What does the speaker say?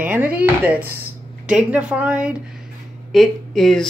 Vanity that's dignified. It is.